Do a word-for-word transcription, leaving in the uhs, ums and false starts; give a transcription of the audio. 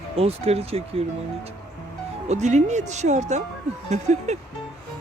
Oscar'ı çekiyorum anneciğim. O dilin niye dışarıda?